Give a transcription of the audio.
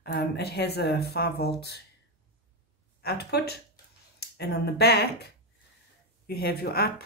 It has a 5-volt output, and on the back you have your